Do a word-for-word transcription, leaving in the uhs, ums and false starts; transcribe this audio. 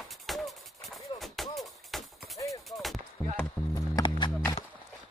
Vito, it's cold. Hands cold. You got it.